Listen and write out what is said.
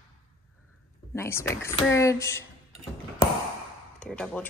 Nice big fridge with your double